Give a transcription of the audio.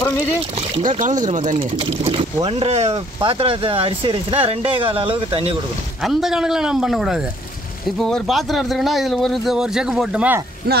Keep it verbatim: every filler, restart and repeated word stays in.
அப்புறம் மீதி இந்த கலந்துக்கிறோமா தண்ணி. ஒன்றரை பாத்திரம் அரிசி இருந்துச்சுன்னா ரெண்டே கால் அளவுக்கு தண்ணி கொடுக்கணும். அந்த கணக்கில் நம்ம பண்ணக்கூடாது. இப்போ ஒரு பாத்திரம் எடுத்துக்கணும்னா இதில் ஒரு ஒரு செக்கு போட்டுமா இன்னும்.